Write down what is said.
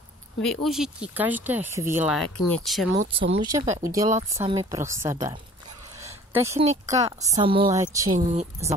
Využití každé chvíle k něčemu, co můžeme udělat sami pro sebe. Technika samoléčení.